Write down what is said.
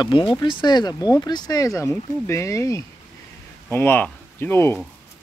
Bom, princesa, bom, princesa. Muito bem. Vamos lá, de novo.